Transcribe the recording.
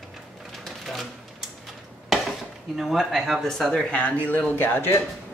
You know what? I have this other handy little gadget.